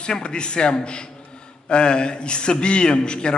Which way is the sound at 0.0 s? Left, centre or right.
Left.